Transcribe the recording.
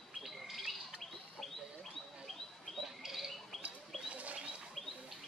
ទៅមួយថ្ងៃ5រៀល 3ដុល្លារ 2ដុល្លារ។